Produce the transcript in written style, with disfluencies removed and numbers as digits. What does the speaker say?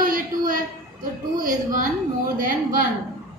ये 2 है, तो 2 is 1 more than 1।